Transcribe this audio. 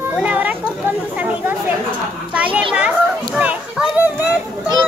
Una hora con tus amigos vale más de.